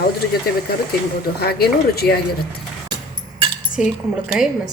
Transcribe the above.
ಯಾವುದ್ರ ಜೊತೆ ಬೇಕಾದ್ರೂ ತಿನ್ಬೋದು, ಹಾಗೇನೂ ರುಚಿಯಾಗಿರುತ್ತೆ. ಸಿಹಿ ಕುಂಬಳಕಾಯಿ.